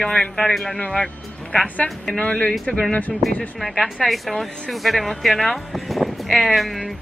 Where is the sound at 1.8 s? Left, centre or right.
Centre.